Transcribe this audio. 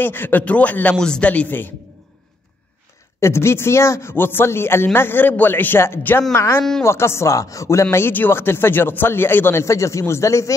تروح لمزدلفة تبيت فيها وتصلي المغرب والعشاء جمعا وقصرا، ولما يجي وقت الفجر تصلي أيضا الفجر في مزدلفة.